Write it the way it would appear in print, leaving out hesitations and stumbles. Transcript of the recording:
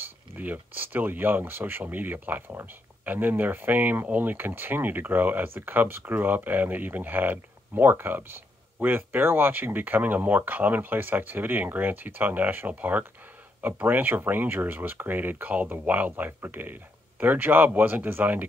The still young social media platforms. And then their fame only continued to grow as the cubs grew up and they even had more cubs. With bear watching becoming a more commonplace activity in Grand Teton National Park, a branch of rangers was created called the Wildlife Brigade. Their job wasn't designed to